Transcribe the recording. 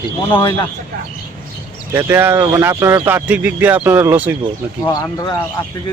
মনে হয় না। এতে মানে আপনারা তো আর্থিক দিক দিয়ে আপনারা লস হইব নাকি? হ্যাঁ, আমরা আর্থিক।